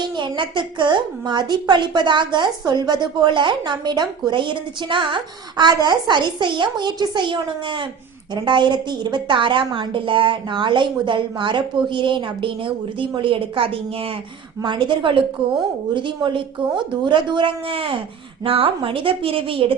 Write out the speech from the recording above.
எண்ணத்துக்கு மதிப்பளிப்பதாக சொல்வது போல நம்மிடம் குறை இருந்துச்சுன்னா அதை சரி செய்ய முயற்சி செய்யணுங்க. 2026ஆம் ஆண்டுல நாளை முதல் மாறப்போகிறேன் அப்படின்னு உறுதிமொழி எடுக்காதீங்க. மனிதர்களுக்கும் உறுதிமொழிக்கும் தூர தூரங்க. நாம் மனித பிறவி.